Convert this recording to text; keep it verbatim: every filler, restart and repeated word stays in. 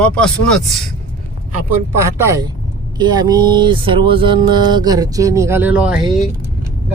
तेव्हापासूनच आपण पाहताय की आम्ही सर्वजण घरचे निघालेलो आहे.